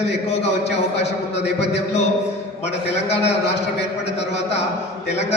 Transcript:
ఎక్కువగా వచ్చే అవకాశం ఉన్న నేపథ్యంలో మన తెలంగాణ రాష్ట్రం ఏర్పడిన తర్వాత తెలంగాణ.